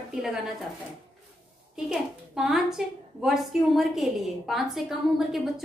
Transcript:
पट्टी लगाना चाहता है, ठीक है। 5 वर्ष की उम्र के लिए, 5 से कम उम्र के बच्चों।